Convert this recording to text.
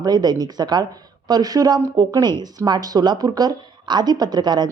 दैनिक सकाळ, परशुराम कोकणे, स्मार्ट सोलापूरकर आदी पत्रकारांचा.